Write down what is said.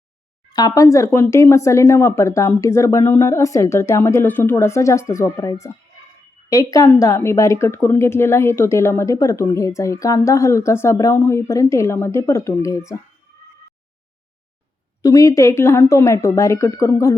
आपण जर कोणतेही मसाले न वापरता आमटी जर बनवणार असेल तर त्यामध्ये लसूण थोडासा जास्तच वापरायचा. एक कांदा मी बारीक कट करून घेतलेला आहे, तो तेलामध्ये परतून घ्यायचा आहे. कांदा हलकासा ब्राऊन होईपर्यंत तेलामध्ये परतून घ्यायचा. तुम्ही इथे एक लहान टोमॅटो बारीक कट करून घालू.